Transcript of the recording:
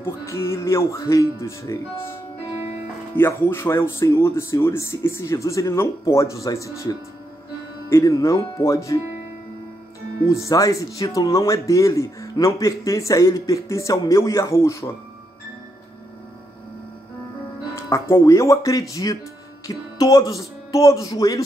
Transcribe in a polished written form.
Porque ele é o Rei dos Reis. E Yahushua é o Senhor dos Senhores. Esse Jesus, ele não pode usar esse título. Ele não pode usar esse título, não é dele, não pertence a ele, pertence ao meu Yahushua, a qual eu acredito que todos os joelhos